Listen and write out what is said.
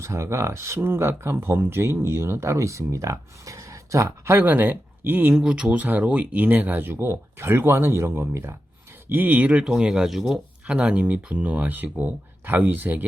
조사가 심각한 범죄인 이유는 따로 있습니다. 자, 하여간에 이 인구조사로 인해 가지고 결과는 이런 겁니다. 이 일을 통해 가지고 하나님이 분노하시고 다윗에게